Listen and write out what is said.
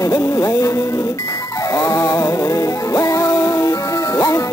Rain. All's well.